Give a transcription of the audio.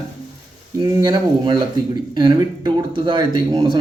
ഇങ്ങനെ പോകും വെള്ളത്തിൽ കൂടി. അങ്ങനെ വിട്ട് കൊടുത്ത് താഴത്തേക്ക് പോകുന്ന.